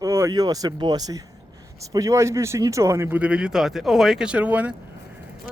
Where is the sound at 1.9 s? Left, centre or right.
Right.